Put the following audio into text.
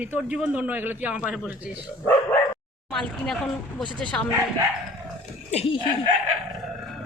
তোর জীবন ধন্য হয়ে গেল, তুই আমার পাশে বসেছিস। মালকিন এখন বসেছে সামনে।